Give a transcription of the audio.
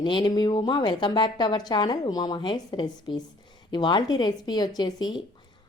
నేను మీ Uma. Welcome back to our channel Uma Mahesh recipes. ఇవాల్టి recipe వచ్చేసి